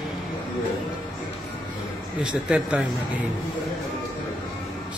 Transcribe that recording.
This is the third time again.